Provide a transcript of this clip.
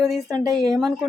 తీస్తుంటే ఏమనుకుంటున్నారు?